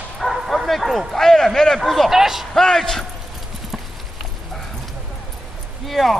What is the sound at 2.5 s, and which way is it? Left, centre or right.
Speech, centre.